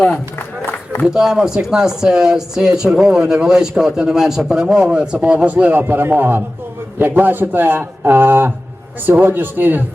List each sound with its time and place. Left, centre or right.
0.3 s run: left
1.0 s speech: centre
5.8 s a man's voice: right